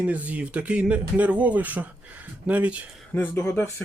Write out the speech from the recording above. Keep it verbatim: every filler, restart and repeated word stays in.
Не з'їв. Такий нервовий, що навіть не здогадався.